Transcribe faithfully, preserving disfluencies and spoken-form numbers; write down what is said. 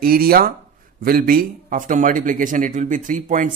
Area will be, after multiplication, it will be three point.